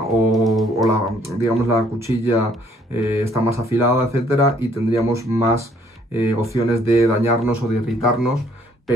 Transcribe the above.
O la, digamos, la cuchilla está más afilada, etcétera, y tendríamos más opciones de dañarnos o de irritarnos.